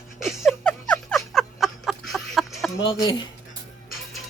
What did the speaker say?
Bakit?